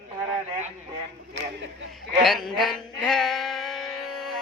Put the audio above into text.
แทนแทนแทน แทนแทนแทน